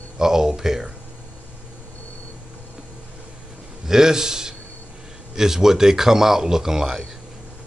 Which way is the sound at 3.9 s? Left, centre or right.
Centre.